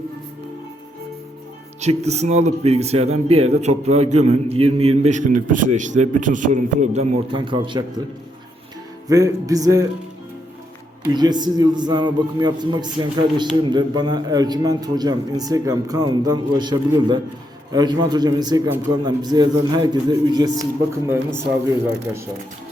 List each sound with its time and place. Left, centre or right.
1.8 s speech: right
9.0 s a man's voice: centre
11.0 s a man's voice: centre